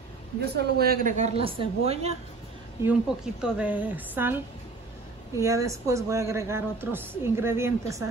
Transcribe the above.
Yo solo voy a agregar la cebolla y un poquito de sal y ya después voy a agregar otros ingredientes.